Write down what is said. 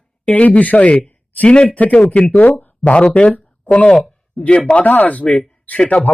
এই বিষয়ে চীনের থেকেও কিন্তু ভারতের কোনো যে বাধা আসবে সেটা।